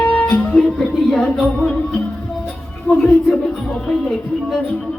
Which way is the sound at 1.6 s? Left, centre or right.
Centre.